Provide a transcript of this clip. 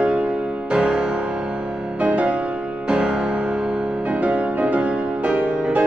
(no speech)